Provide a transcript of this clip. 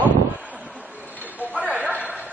파리 아니야?